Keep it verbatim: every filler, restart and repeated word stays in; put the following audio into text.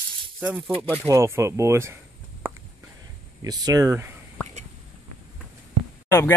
Seven foot by twelve foot, boys. Yes, sir. What's up, guys?